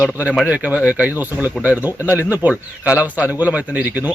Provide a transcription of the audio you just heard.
അതോടൊപ്പം തന്നെ മഴയൊക്കെ കഴിഞ്ഞ ദിവസങ്ങളിലൊക്കെ ഉണ്ടായിരുന്നു. എന്നാൽ ഇന്നിപ്പോൾ കാലാവസ്ഥ അനുകൂലമായി തന്നെ ഇരിക്കുന്നു.